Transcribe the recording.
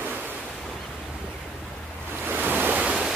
(no speech)